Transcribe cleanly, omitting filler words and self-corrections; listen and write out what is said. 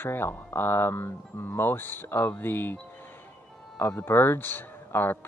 Trail. Most of the birds are